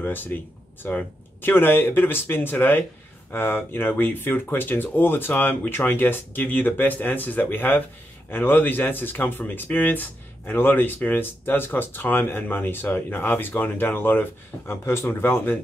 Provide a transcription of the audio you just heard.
University. So Q&A, a bit of a spin today. You know, we field questions all the time. We try and give you the best answers that we have. And a lot of these answers come from experience, and a lot of experience does cost time and money. So, you know, Avi's gone and done a lot of personal development.